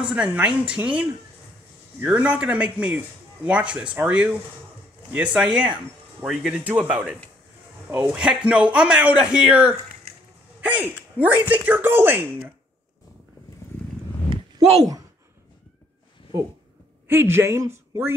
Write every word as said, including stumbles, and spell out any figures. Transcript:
nineteen? You're not gonna make me watch this, are you? Yes, I am. What are you gonna do about it? Oh, heck no, I'm out of here! Hey, where do you think you're going? Whoa! Oh, hey, James, where are you?